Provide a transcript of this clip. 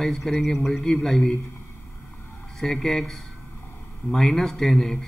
करेंगे, multiply with sec x minus tan x।